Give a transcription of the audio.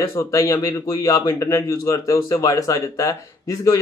होता है या फिर कोई आप इंटरनेट यूज़ करते हैं उससे वायरस आ जाता है, जिसकी वजह